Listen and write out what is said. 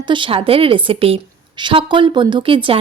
স্বাদের রেসিপি। সকল বন্ধুকে।